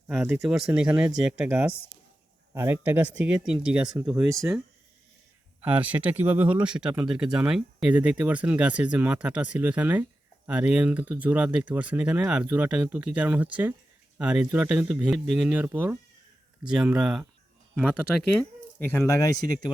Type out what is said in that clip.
আর দেখতে পাচ্ছেন এখানে যে একটা গাছ, আর একটা গাছ থেকে তিনটি গাছ কিন্তু হয়েছে। আর সেটা কিভাবে হলো সেটা আপনাদেরকে জানাই। এই যে দেখতে পাচ্ছেন গাছের যে মাথাটা ছিল এখানে, আর এখানে কিন্তু জোড়া দেখতে পাচ্ছেন এখানে। আর জোড়াটা কিন্তু কি কারণ হচ্ছে, আর এই জোড়াটা কিন্তু ভেঙে ভেঙে নেওয়ার পর যে আমরা মাথাটাকে এখানে লাগাইছি দেখতে।